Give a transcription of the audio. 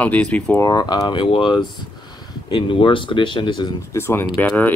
Of these before. It was in worse condition. This one in better.